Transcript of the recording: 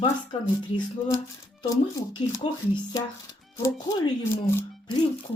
Ковбаска не тріснула, то ми у кількох місцях проколюємо плівку.